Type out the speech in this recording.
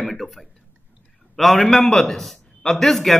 Gametophyte. Now remember this. Now this